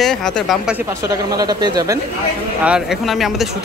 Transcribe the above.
হাতের বাম পাশে 500 টাকার মালাটা পেয়ে যাবেন। আর এখন আমি আমাদের সুতা।